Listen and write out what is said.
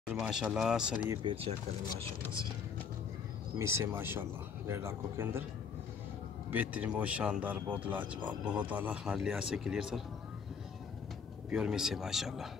माशाल्लाह सर, ये pair check करें माशाल्लाह से, मिसे माशाल्लाह रेड आंखों के अंदर बेहतरीन, बहुत शानदार, बहुत लाजवाब, बहुत आला, हर लिहाज से clear sir, pure मिसे माशाल्लाह।